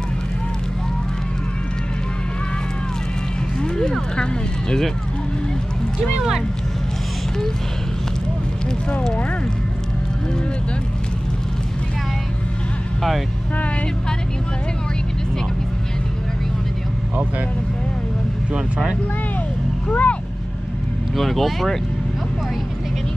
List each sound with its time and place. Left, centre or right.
3.6 s a sound: centre
18.5 s speech: centre
19.9 s speech: left
21.2 s speech: centre